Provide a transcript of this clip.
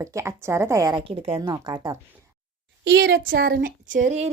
അച്ചാർ തയ്യാറാക്കി എടുക്കാമെന്ന് നോക്കാം കേട്ടോ. ഈ ഒരു അച്ചാറിന് ചെറിയ